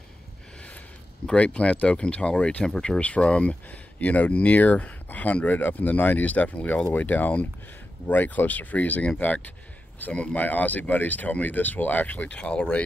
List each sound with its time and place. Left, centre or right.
1.2 s speech: left
3.0 s speech: left
12.3 s speech: left